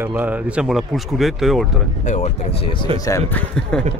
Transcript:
La, diciamo la poule scudetto e oltre. E oltre, sì, sempre.